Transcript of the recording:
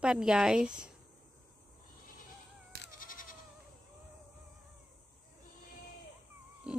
Cepat guys.